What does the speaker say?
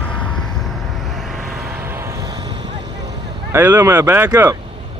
Hey, little man, back up.